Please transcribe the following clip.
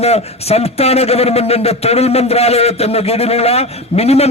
സംസ്ഥാന ഗവൺമെന്റിന്റെ തൊഴിൽ മന്ത്രാലയത്തിന് കീഴിലുള്ള മിനിമം.